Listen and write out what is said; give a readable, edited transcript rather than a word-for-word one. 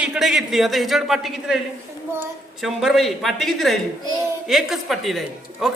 इकडे घेतली. आता ह्याच्यावर पाटी किती राहिली? 100. म्हणजे पाटी किती राहिली? एकच पाटी राहिली. ओके.